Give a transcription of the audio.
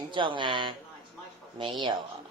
重啊？没有。